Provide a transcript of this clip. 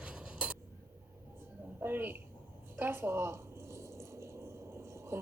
빨리 까서.